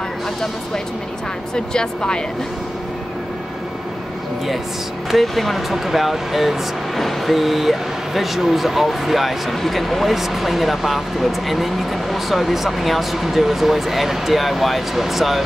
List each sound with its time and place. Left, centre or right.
1.5 s speech: centre
5.1 s speech: centre